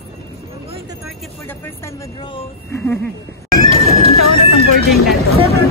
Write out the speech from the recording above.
I'm going to Turkey for the first time with Rose. Sa oras ang boarding na to.